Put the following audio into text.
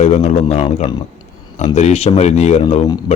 അവയവങ്ങളിലൊന്നാണ് കണ്ണ്. അന്തരീക്ഷ മലിനീകരണവും.